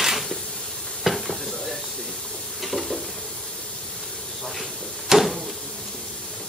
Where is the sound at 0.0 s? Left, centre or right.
Centre.